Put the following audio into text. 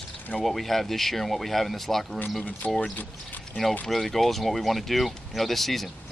You know, what we have this year and what we have in this locker room moving forward, you know, really the goals and what we want to do, you know, this season.